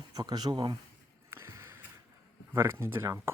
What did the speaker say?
Покажу вам верхню ділянку.